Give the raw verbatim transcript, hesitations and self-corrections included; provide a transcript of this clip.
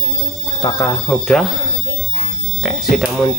Apakah mudah? Oke, sudah muncul.